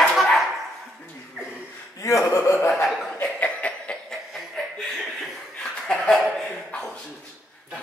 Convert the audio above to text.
Eu. Auzit?